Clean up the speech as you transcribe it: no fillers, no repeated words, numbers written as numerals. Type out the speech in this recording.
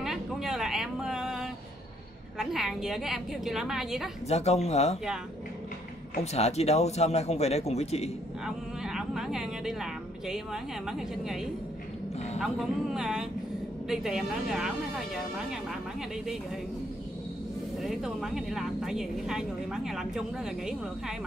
Á, cũng như là em lãnh hàng về cái em kêu chị lại mai vậy đó. Gia công hả? Dạ. Ông xã chị đâu? Sao hôm nay không về đây cùng với chị? Ông mở ngang đi làm, chị mở ngang xin nghỉ. À. Ông cũng đi tìm nó rồi ông nói thôi giờ mở ngang bà mở ngang đi đi rồi để tôi mở ngang đi làm, tại vì hai người mở ngang làm chung đó rồi nghỉ một lượt hai.